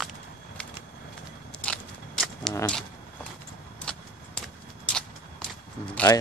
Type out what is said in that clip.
Đấy.